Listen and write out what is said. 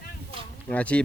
อาชีพ